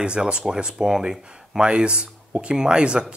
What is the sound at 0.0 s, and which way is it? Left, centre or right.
Speech, right.